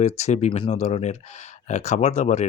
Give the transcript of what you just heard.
রয়েছে বিভিন্ন ধরনের খাবার দাবারের।